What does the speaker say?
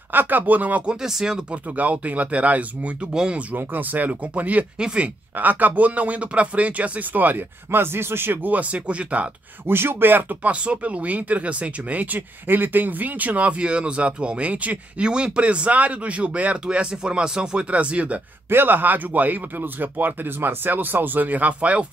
Acabou não acontecendo, Portugal tem laterais muito bons, João Cancelo e companhia, enfim, acabou não indo para frente essa história, mas isso chegou a ser cogitado. O Gilberto passou pelo Inter recentemente, ele tem 29 anos atualmente, e o empresário do Gilberto, essa informação foi trazida pela Rádio Guaíba, pelos repórteres Marcelo Salzano e Rafael